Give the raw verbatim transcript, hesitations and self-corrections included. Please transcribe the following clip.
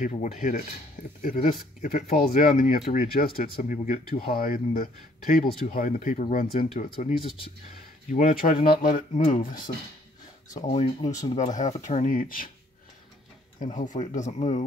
Paper would hit it. If, if this if it falls down, then you have to readjust it. Some people get it too high, and the table's too high, and the paper runs into it. So it needs to. You want to try to not let it move. So, so only loosen about a half a turn each, and hopefully it doesn't move.